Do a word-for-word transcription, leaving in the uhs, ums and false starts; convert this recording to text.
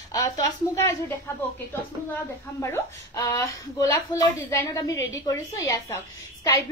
Touch muga এযোৰ দেখাব। Okay, touch muga দেখাম বাৰু। গোলাপ ফুলৰ ডিজাইনত আমি ৰেডি কৰিছো। এয়া চাওক, স্কাই।